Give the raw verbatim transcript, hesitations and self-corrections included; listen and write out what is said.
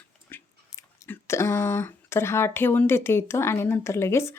तर हा ठेवून देते इथं आणि नंतर लगेच.